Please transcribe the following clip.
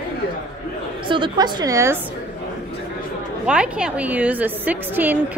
So the question is, why can't we use a 16